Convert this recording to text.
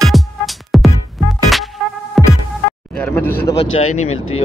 घर में दूसरी दफ़ा चाय नहीं मिलती।